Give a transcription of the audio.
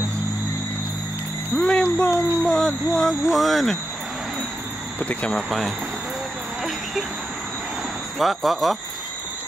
Mi bumbo, wah gwaan? Put the camera on. What, what, what?